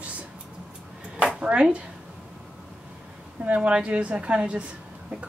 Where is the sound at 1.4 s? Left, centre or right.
Right.